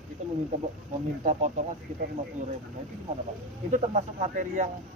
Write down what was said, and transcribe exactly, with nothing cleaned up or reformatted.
Itu meminta meminta potongan sekitar lima puluh ribu. Nah, itu gimana, Pak? Itu termasuk materi yang